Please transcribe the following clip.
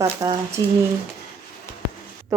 পাতা, চিনি। তো।